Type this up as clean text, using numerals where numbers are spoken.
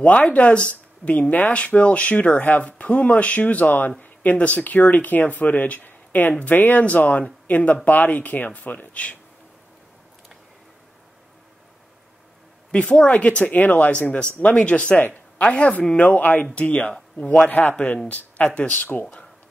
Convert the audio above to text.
Why does the Nashville shooter have Puma shoes on in the security cam footage and Vans on in the body cam footage? Before I get to analyzing this, let me just say, I have no idea what happened at this school.